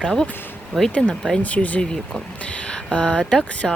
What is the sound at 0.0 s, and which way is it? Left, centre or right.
Speech, centre.